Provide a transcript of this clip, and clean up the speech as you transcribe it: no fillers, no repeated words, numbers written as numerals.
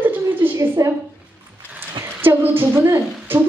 좀 해주시겠어요? 자, 그리고 두 분은 두